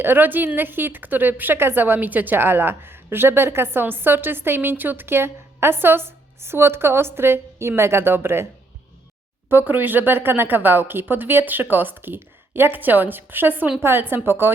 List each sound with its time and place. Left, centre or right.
0.0 s a woman's voice: right
9.5 s a woman's voice: right